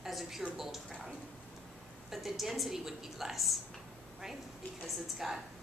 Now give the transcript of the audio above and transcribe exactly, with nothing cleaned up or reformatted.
as a pure gold crown, but the density would be less, right? Because it's got